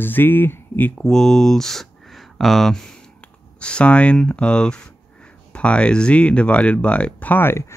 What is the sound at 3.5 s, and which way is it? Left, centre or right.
Speech, centre.